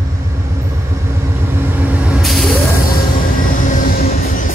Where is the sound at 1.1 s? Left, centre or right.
Centre.